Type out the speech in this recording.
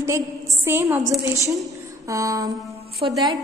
Take same observation. For that.